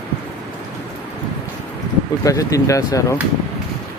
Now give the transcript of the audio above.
ওই পাশে তিনটা আছে আরো।